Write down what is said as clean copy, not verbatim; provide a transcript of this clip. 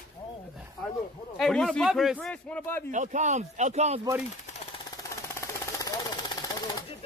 All right, look, hold on. What do you see, Hey, one above you, Chris? Chris. One above you. L coms, buddy.